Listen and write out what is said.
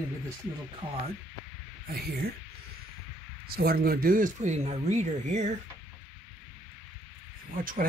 With this little card right here. So what I'm going to do is put in my reader here. And watch what